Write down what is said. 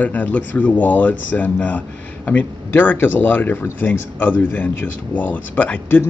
it and I'd look through the wallets, and I mean, Derek does a lot of different things other than just wallets, but I didn't